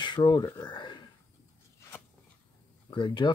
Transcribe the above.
Schroeder. Greg